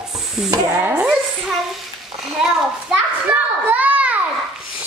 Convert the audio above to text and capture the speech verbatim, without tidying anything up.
Yes. Health. That's not good.